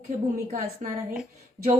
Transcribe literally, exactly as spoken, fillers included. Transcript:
मुख्य भूमिका असणार आहे. जेवढ.